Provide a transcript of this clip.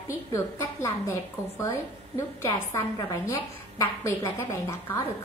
Biết được cách làm đẹp cùng với nước trà xanh rồi bạn nhé. Đặc biệt là các bạn đã có được.